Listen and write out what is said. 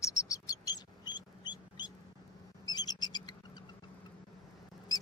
(no speech)